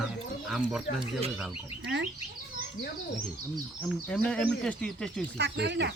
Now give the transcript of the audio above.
আম ভর্তা হিসেবে ঝাল কম। হ্যাঁ। নাকি? এমনি এমনি টেস্টি টেস্টি হয়েছে।